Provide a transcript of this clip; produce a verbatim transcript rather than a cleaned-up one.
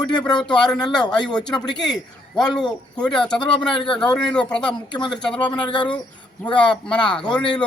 కూటమి ప్రభుత్వం ఆరు నెలలు అవి వచ్చినప్పటికీ వాళ్ళు కూటి చంద్రబాబు నాయుడు గారు, గౌరవనీయులు ప్రధాన ముఖ్యమంత్రి చంద్రబాబు నాయుడు గారు, మన గౌరవనీయులు.